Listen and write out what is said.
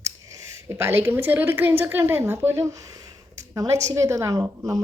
ഇപ്പം ആലോചിക്കുമ്പോൾ ചെറിയൊരു ക്രിഞ്ചൊക്കെ ഉണ്ട്, എന്നാൽ പോലും നമ്മൾ അച്ചീവ് ചെയ്തതാണല്ലോ. നമ്മൾ.